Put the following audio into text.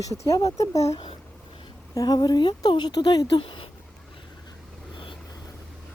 Пишет: "Я в АТБ". Я говорю: "Я тоже туда иду".